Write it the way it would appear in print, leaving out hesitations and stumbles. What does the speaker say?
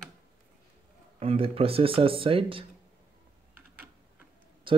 On the processor side. So